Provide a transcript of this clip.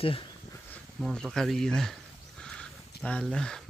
Molto carine, belle.